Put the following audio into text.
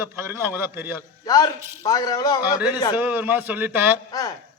பாக்குறீங்களோ அவங்க தான் பெரிய ஆள். யார் பாக்குறாங்களோ அவங்க அப்படின்னு சிவபெருமா சொல்லிட்டார்.